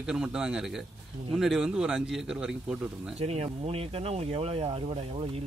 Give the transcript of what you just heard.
Acre மட்டும் தாங்க இருக்குது. முன்னாடி வந்து ஒரு 5 ஏக்கர் வரைக்கும் போட்டுட்டு இருந்தேன். சரிங்க, 3 ஏக்கர்னா உங்களுக்கு எவ்வளோ அறுவடை, எவ்வளோ?